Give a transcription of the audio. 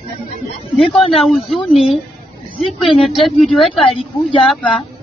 Niko na huzuni siku yenye deputy wetu alikuja hapa.